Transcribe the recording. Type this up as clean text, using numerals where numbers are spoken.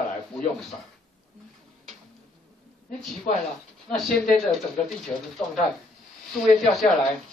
来不用伞。那奇怪了，那现在的整个地球的状态，树叶掉下来。